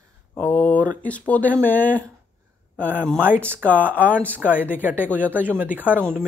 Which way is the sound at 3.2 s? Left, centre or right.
Right.